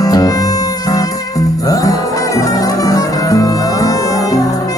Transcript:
(no speech)